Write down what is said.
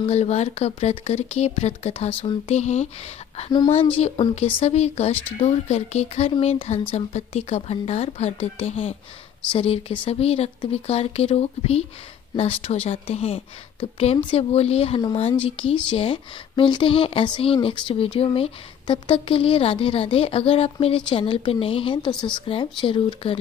मंगलवार का व्रत करके व्रत कथा सुनते हैं, हनुमान जी उनके सभी कष्ट दूर करके घर में धन संपत्ति का भंडार भर देते हैं। शरीर के सभी रक्त विकार के रोग भी नष्ट हो जाते हैं। तो प्रेम से बोलिए हनुमान जी की जय। मिलते हैं ऐसे ही नेक्स्ट वीडियो में, तब तक के लिए राधे राधे। अगर आप मेरे चैनल पर नए हैं तो सब्सक्राइब जरूर कर।